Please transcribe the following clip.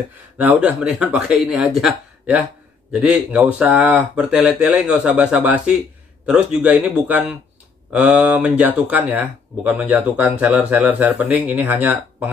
Nah udah mendingan pakai ini aja ya. Jadi nggak usah bertele-tele, nggak usah basa-basi. Terus juga ini bukan menjatuhkan ya, bukan menjatuhkan seller-seller sayur pening. Ini hanya